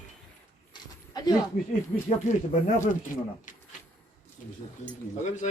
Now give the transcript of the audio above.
Alo. İçmiş içmiş yapıyor işte, ben ne yapayım şimdi ona? Aga biz.